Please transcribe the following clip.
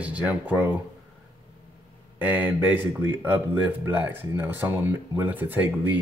Jim Crow and basically uplift blacks, you know, someone willing to take lead.